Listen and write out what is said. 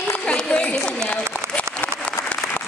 Triangle 嘅小朋友。